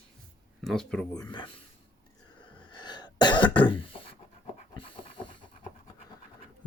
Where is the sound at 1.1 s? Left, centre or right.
Centre.